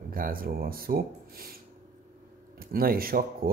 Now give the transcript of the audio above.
Gázról van szó. Na és akkor